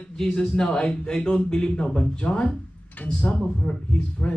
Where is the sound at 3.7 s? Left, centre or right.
Left.